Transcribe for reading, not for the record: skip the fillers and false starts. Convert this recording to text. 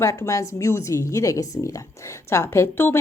Beethoven's music이 되겠습니다. 자, 베토벤.